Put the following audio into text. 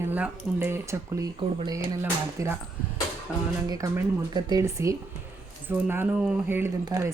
ಎಲ್ಲ ಉಂಡೆ, ಚಕ್ಕುಲಿ, ಕೋಡ್ಬಳೆ ಏನೆಲ್ಲ ಮಾಡ್ತೀರಾ ನನಗೆ ಕಮೆಂಟ್ ಮೂಲಕ ತಿಳಿಸಿ. ಸೊ ನಾನು ಹೇಳಿದಂತಹ.